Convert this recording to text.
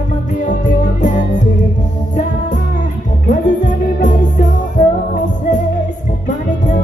Am I the only one can see? Why does everybody so obsessed? Money.